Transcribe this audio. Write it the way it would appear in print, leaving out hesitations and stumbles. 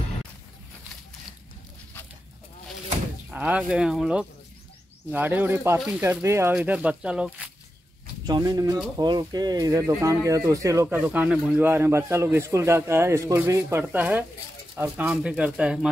आ गए हम लोग, गाड़ी उड़ी पार्किंग कर दी और इधर बच्चा लोग चाउमीन वाउमीन खोल के इधर दुकान के तो उसी लोग का दुकान में भुंजवा रहे हैं। बच्चा लोग स्कूल जाता है, स्कूल भी पढ़ता है और काम भी करता है।